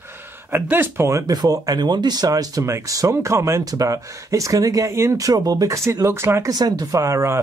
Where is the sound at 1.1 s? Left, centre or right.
Right.